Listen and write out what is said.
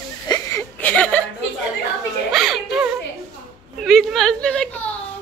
बीच में हंसने लग।